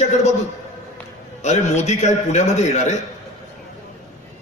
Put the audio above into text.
बघू. अरे, मोदी काय पुण्यामध्ये येणार आहे?